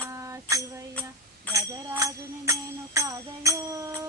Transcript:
శివయ్య, గజరాజుని నేను కాదయ్యో.